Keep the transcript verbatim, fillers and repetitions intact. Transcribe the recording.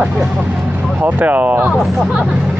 好屌哦！